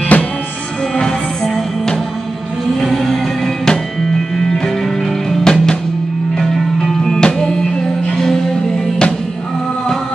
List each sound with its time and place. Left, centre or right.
0.1 s music: left
0.9 s music: centre
5.3 s music: centre